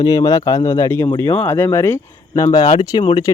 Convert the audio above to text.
கொஞ்சமாக தான் கலந்து வந்து அடிக்க முடியும். அதே மாதிரி நம்ம அடித்து முடிச்சு.